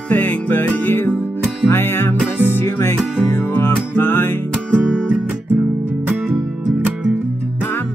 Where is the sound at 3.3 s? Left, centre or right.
Left.